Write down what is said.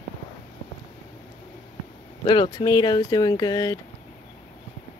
Little tomatoes doing good.